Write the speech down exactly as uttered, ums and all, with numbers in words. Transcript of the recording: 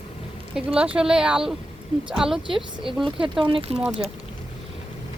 এগুলো আসলে আলু আলু চিপস, এগুলো খেতে অনেক মজা।